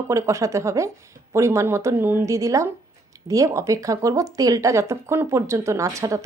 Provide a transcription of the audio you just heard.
করে কষাতে হবে। পরিমাণ মতো নুন দিয়ে দিলাম, দিয়ে অপেক্ষা করব তেলটা যতক্ষণ পর্যন্ত না ছাড়া।